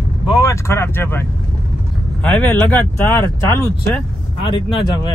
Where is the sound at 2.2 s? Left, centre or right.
Centre.